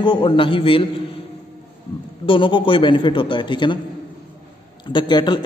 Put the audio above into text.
और ना ही व्हेल, दोनों को कोई बेनिफिट होता है, ठीक है ना। The cattle.